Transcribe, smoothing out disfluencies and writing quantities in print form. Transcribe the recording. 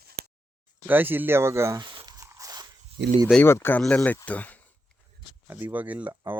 Guys, ಇಲ್ಲಿ ಅವಾಗ ಇಲ್ಲಿ ದೈವದ ಕಲ್ಲೆಲ್ಲ ಇತ್ತು, ಅದು ಇವಾಗಿಲ್ಲ. ಅವಾಗ.